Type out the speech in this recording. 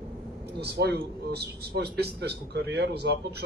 Svoju spisateljsku karijeru započeo.